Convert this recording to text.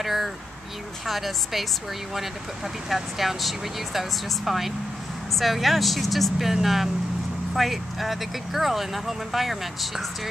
You had a space where you wanted to put puppy pads down, she would use those just fine. So yeah, she's just been quite the good girl in the home environment. She's doing